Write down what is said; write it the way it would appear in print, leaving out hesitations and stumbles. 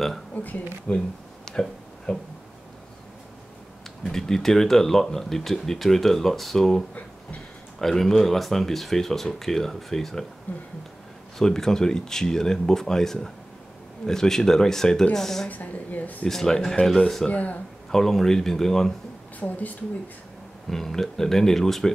Okay. Go and help. Deteriorated a lot, deteriorated a lot. So I remember the last time his face was okay, her face, right? So it becomes very itchy, and then both eyes, especially the right sided. Yeah, the right sided, yes. It's like hairless. Yeah. How long already been going on? For these 2 weeks. Then they lose weight.